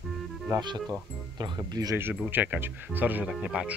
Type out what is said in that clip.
Zawsze to trochę bliżej, żeby uciekać. Sorry, że tak nie patrzę.